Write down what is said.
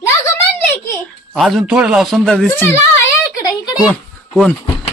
नग म्हणले की. अजून थोडं लाव, सुंदर दिसतील. लावा या इकडे इकडे. कोण कोण?